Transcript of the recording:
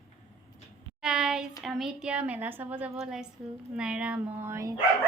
Guys, আমি এতিয়া মেলা চাব যাব ওলাইছোঁ, নাইৰা, মই।